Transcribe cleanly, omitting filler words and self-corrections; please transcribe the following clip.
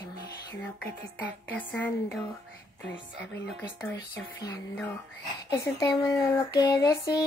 Me dijeron que te estás casando, no sabes lo que estoy sufriendo. Es un tema no lo que decir.